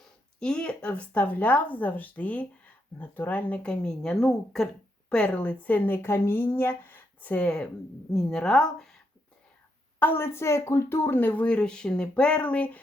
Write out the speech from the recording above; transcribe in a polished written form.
І вставляв завжди натуральне каміння. Ну, перли — це не каміння, це мінерал, але це культурно вирощені перли.